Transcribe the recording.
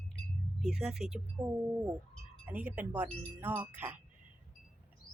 ผีเสื้อสีชมพู อันนี้จะเป็นบอลนอกค่ะ